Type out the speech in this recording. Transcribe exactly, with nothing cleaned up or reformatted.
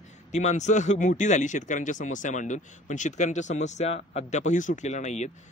ती माणसं मोठी झाली शेतकऱ्यांच्या समस्या मांडून, पण शेतकऱ्यांच्या समस्या अद्यापही सुटलेल्या नाही आहेत.